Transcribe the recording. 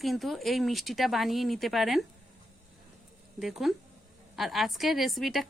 কিন্তু এই মিষ্টিটা বানিয়ে নিতে পারেন। দেখুন, আর আজকের রেসিপিটা।